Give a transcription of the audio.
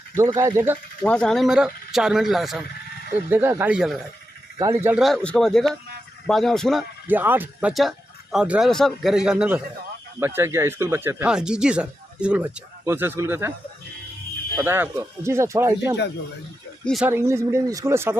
दौड़ का देखा, वहाँ से आने में मेरा 4 मिनट लगा सर। तो देखा गाड़ी जल रहा है, गाड़ी जल रहा है। उसके बाद देखा, बाद में सुना ये 8 बच्चा और ड्राइवर सब गैरेज के अंदर बसा है। बच्चा क्या स्कूल बच्चे थे? हाँ जी सर, स्कूल बच्चा। कौन से स्कूल के थे, पता है आपको? जी सर, थोड़ा इतना ये sir English medium school है।